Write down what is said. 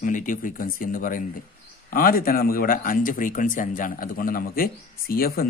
Cumulative frequency എന്ന് പറയുന്നത്. ആദ്യം തന്നെ നമുക്കിവിടെ 5 ഫ്രീക്വൻസി 5 ആണ്. അതുകൊണ്ട് നമുക്ക് CF.